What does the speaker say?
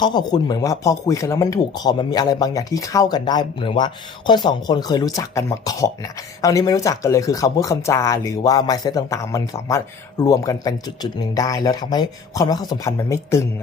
เขากับคุณเหมือนว่าพอคุยกันแล้วมันถูกคอมันมีอะไรบางอย่างที่เข้ากันได้เหมือนว่าคนสองคนเคยรู้จักกันมาก่อนนะอันนี้ไม่รู้จักกันเลยคือคำพูดคำจาหรือว่า mindset ต่างๆ มันสามารถรวมกันเป็นจุดๆหนึ่งได้ แล้วทำให้ความรักความสัมพันธ์มันไม่ตึง